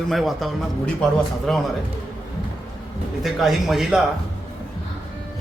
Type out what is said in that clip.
वातावरणात गुढीपाडवा साजरा होणार आहे. इथे काही महिला.